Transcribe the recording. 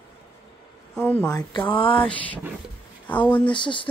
Oh my gosh. Oh, and this is the